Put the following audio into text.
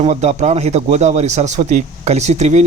వద్ద ప్రాణహిత గోదావరి సరస్వతి కలిసి త్రివేణి.